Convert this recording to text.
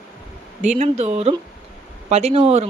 தினம்தோறும் 11.